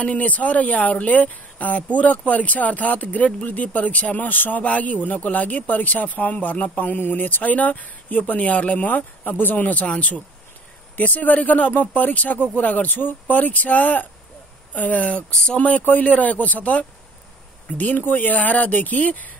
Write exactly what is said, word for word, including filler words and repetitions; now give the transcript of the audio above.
मानिनेछ र यहाँहरूले पूरक परीक्षा अर्थात् ग्रेड वृद्धि परीक्षामा सहभागी हुनको लागि परीक्षा फर्म भर्न पाउनुहुने छैन। यो पनि यहाँहरूलाई म बुझाउन चाहन्छु। त्यसै गरिकन अब म परीक्षाको कुरा गर्छु। परीक्षा समय कहिले रहेको छ त? दिनको एघारदेखि।